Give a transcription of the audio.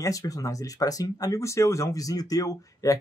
Conhece os personagens, eles parecem amigos seus, é um vizinho teu, é.